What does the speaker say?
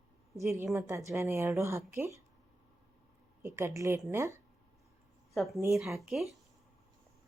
ಜೀರಿಗೆ ಮತ್ತು ಅಜ್ವಾನ ಎರಡೂ ಹಾಕಿ ಈ ಕಡಲೆ ಹಿಟ್ಟನ್ನ ಸ್ವಲ್ಪ ನೀರು ಹಾಕಿ.